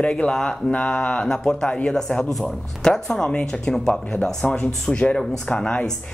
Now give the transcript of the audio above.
Lá na portaria da Serra dos Órgãos. Tradicionalmente, aqui no Papo de Redação, a gente sugere alguns canais.